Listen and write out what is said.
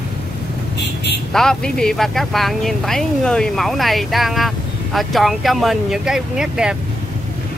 Đó, quý vị và các bạn nhìn thấy người mẫu này đang chọn cho mình những cái nét đẹp.